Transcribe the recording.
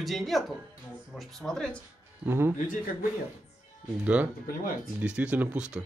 Людей нету. Ну, вот можешь посмотреть. Людей как бы нету. Да. Вы понимаете? Действительно пусто.